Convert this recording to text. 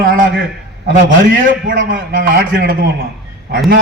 ஆளாக அதான் வரியே போடாம நாங்க ஆட்சி நடத்துவோம். அண்ணா.